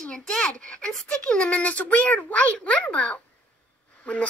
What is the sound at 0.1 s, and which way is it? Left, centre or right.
A child's voice, centre.